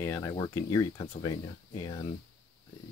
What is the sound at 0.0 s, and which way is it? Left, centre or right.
Speech, centre.